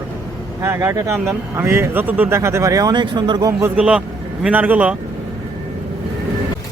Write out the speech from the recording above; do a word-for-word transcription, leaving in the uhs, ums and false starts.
হ্যাঁ, গাড়িটা টান দেন, আমি যতদূর দেখাতে পারি। অনেক সুন্দর গম্বুজগুলো, মিনারগুলো।